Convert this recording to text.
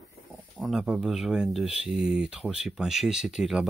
On n'a pas besoin de trop s'y pencher, c'était la.